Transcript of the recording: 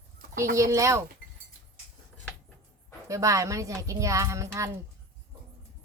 กินเย็นแล้ว บ่ายๆมันจะให้กินยาให้มันทัน